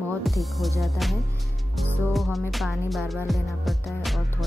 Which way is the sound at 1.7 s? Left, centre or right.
Centre.